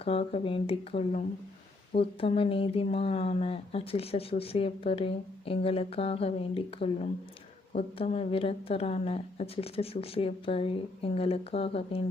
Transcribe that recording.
எங்களுக்காக வேண்டிக்கொள்ளும். உத்தம நீதிமானான அச்சிஷ்ட சூசையப்பரே, எங்களுக்காக வேண்டிக்கொள்ளும். உத்தம விரக்தரான அச்சிஷ்ட சூசையப்பரே, எங்களுக்காக.